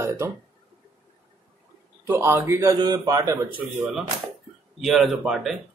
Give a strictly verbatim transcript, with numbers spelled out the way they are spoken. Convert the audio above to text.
देता हूँ। तो आगे का जो ये पार्ट है बच्चों, ये वाला ये वाला जो पार्ट है।